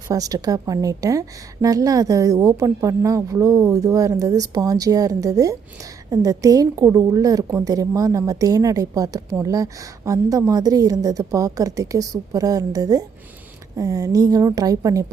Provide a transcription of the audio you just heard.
பிரேக்ஃபாஸ்ட்டுக்காக பண்ணிட்டேன். நல்லா அதை ஓப்பன் பண்ணால் அவ்வளோ இதுவாக இருந்தது, ஸ்பாஞ்சியாக இருந்தது. இந்த தேன் கூடு உள்ளே இருக்கும் தெரியுமா, நம்ம தேனடை பார்த்துருப்போம்ல, அந்த மாதிரி இருந்தது. பார்க்குறதுக்கே சூப்பராக இருந்தது. நீங்களும் ட்ரை பண்ணி.